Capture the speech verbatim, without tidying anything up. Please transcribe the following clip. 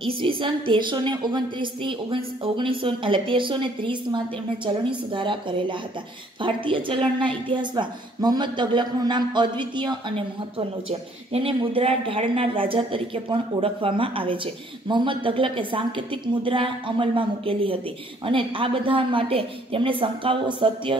ઈસવીસન તેરસો ને ઓગણત્રીસથી ઓગણીસો એટલે તેરસો ને ત્રીસમાં તેમણે ચલણી સુધારા કરેલા હતા. ભારતીય ચલણના ઇતિહાસમાં મોહમ્મદ તગલકનું નામ અદ્વિતીય અને મહત્વનું છે. તેને મુદ્રા ઢાળનાર રાજા તરીકે પણ ઓળખવામાં આવે છે. મોહમ્મદ તગલકે સાંકેતિક મુદ્રા અમલમાં મૂકેલી હતી અને આ બધા માટે તેમણે શંકાઓ સત્ય.